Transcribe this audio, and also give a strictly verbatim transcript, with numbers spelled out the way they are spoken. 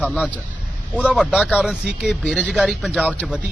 سالاں چ، اوہدا وڈا کارن سی کہ بے روزگاری پنجاب چ ودھی۔